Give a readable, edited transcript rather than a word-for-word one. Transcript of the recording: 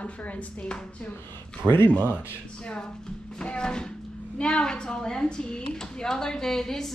Conference table too. Pretty much. So, and now it's all empty. The other day, this